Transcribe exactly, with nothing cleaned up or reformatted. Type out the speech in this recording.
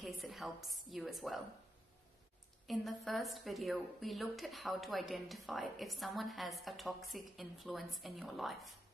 Case it helps you as well. In the first video, we looked at how to identify if someone has a toxic influence in your life.